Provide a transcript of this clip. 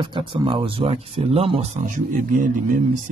400 Mawozo a ki se Lanmò 100 Jou, ebyen li menm misye.